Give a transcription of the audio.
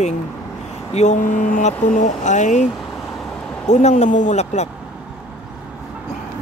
Yung mga puno ay unang namumulaklak.